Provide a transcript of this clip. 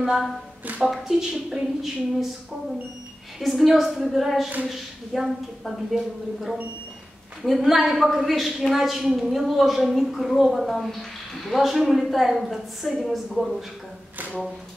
И по птичьи приличиям не скована, из гнезд выбираешь лишь ямки под левым ребром. Ни дна, ни покрышки, иначе ни ложа, ни крова нам. Блажим улетаем, да цедим из горлышка ром.